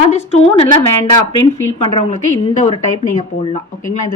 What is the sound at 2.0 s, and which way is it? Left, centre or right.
Speech, left.